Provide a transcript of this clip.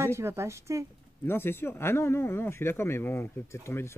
Tu vas pas acheter. Non, c'est sûr. Ah non, non, non, je suis d'accord, mais bon, on peut peut-être tomber sur